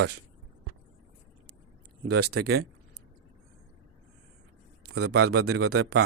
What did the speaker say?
10 থেকে 5 বাদ দিলে কত হয়?